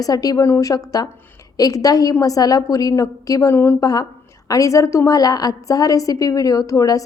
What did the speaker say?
साठी बनवू शकता. एकदा ही मसाला पुरी नक्की बनवून पहा. आणि जर तुम्हाला आजचा हा रेसिपी व्हिडिओ थोडासा